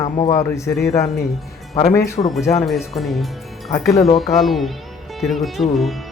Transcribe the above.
అమ్మవారి శరీరాన్ని పరమేశ్వరుడు భుజాన వేసుకుని అఖిల లోకాలు తిరుగుచూ.